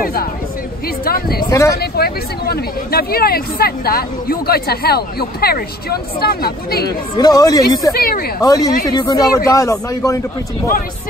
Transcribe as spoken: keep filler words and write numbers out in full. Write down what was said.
That. He's done this. He's Can I- done it for every single one of you. Now, if you don't accept that, you'll go to hell. You'll perish. Do you understand that, please? You know, earlier It's you said serious. Earlier you said you were going to have a dialogue. Now you're going into preaching mode. No, it's